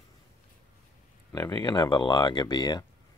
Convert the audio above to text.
Now, if you're going to have a lager beer,